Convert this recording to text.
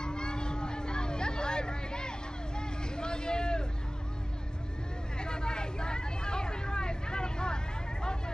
Open your eyes. You got a puck. Open.